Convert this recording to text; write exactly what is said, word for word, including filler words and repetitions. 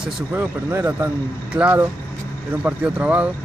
Su juego, pero no era tan claro, era un partido trabado.